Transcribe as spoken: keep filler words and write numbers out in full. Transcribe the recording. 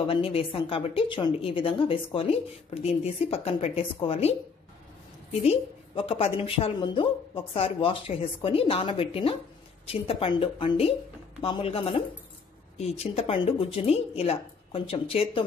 అవన్నీ వేసాం కాబట్టి చూడండి ఈ విధంగా వేసుకోవాలి. ఇప్పుడు దీన్ని తీసి పక్కన పెట్టేసుకోవాలి. ఇది ఒక పది నిమిషాల ముందు ఒకసారి వాష్ చేసేసుకొని నానబెట్టిన చింతపండు అండి. మామూలుగా మనం ఈ చింతపండు గుజ్జుని ఇలా కొంచెం చేత్తో